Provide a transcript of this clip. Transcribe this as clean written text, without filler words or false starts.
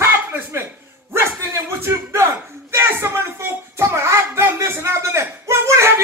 Accomplishment, resting in what you've done. There's so many folk talking about, I've done this and I've done that. Well, what have you